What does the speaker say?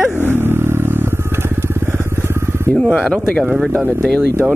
You know what? I don't think I've ever done a daily donut.